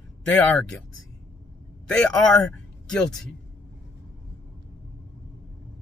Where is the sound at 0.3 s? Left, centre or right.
Centre.